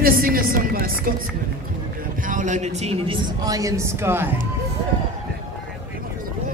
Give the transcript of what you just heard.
Going to sing a song by a Scotsman called Paolo Nutini. This is Iron Sky.